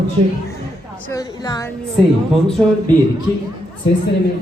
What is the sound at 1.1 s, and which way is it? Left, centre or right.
Speech, centre.